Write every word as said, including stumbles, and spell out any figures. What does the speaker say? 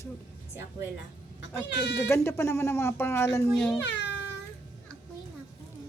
Si Aquila. Ako, gaganda pa naman ang mga pangalan niyo. Aquila. Aquila.